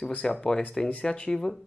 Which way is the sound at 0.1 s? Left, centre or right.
Left.